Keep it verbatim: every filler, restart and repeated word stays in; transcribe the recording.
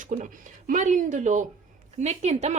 నేర్చుకున్నాం. మరి ఇందులో నెక్ ఎంత?